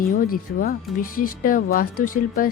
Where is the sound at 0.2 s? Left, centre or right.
Left.